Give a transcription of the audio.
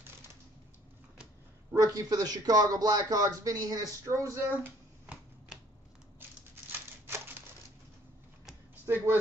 Rookie for the Chicago Blackhawks, Vinny Hinostroza. Stick with